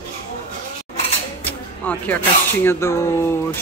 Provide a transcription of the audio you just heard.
Ó, aqui a caixinha do